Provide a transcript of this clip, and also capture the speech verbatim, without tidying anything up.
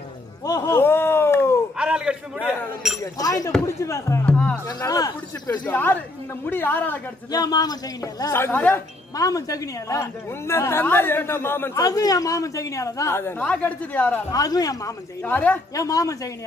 ஓஹோ. யாரால கிடைச்சது முடி? பாயிண்ட புடிச்சு பேசுறானா? நல்லா புடிச்சு பேசு. யாரு இந்த முடி யாரால கிடைச்சது? என் மாமன் சகுனியால. மாமன் சகுனியால. உன்னை தந்த என்ன மாமன்? அதுவும் என் மாமன் சகுனியால தான். நான் கிடைச்சது யாரால? அதுவும் என் மாமன் சகுனி. யாரு? என் மாமன் சகுனி.